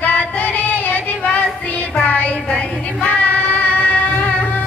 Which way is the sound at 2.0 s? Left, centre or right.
Left.